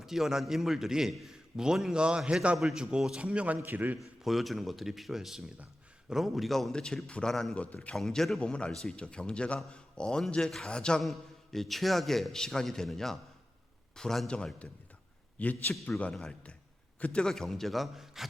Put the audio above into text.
뛰어난 인물들이 무언가 해답을 주고 선명한 길을 보여주는 것들이 필요했습니다. 여러분, 우리 가운데 제일 불안한 것들, 경제를 보면 알 수 있죠. 경제가 언제 가장 최악의 시간이 되느냐? 불안정할 때입니다. 예측 불가능할 때. 그때가 경제가